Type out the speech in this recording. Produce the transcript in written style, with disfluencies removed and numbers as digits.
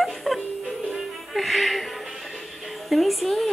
Let me see.